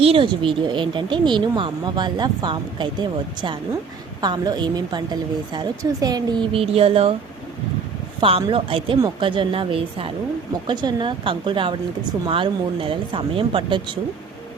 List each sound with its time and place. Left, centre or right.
0.0 s a woman's voice: right
8.2 s speech: right